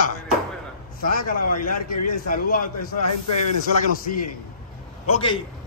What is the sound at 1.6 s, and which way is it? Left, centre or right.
Speech, left.